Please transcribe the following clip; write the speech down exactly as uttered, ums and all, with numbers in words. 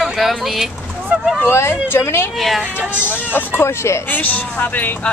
Germany. What? Germany? Yeah. Of course, yes. Ich habe.